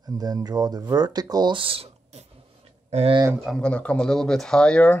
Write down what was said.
And then draw the verticals. And I'm gonna come a little bit higher.